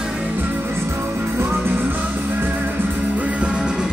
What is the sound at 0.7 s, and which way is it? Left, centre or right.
Music, right.